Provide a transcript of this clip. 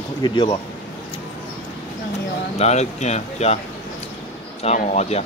翕著无？来咧镜遮，早换我遮。